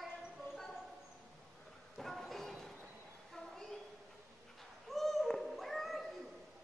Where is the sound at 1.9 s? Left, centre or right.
Centre.